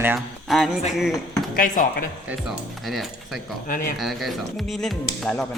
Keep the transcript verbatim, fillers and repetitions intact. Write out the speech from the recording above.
แล้ว อ่านี่คือ ใกล้ศอกกันนะ ไก่สองไอเนี่ยไส้กรอก อันเนี้ย อันนั้นไก่สอง มุกนี้เล่นหลายรอบแล้ว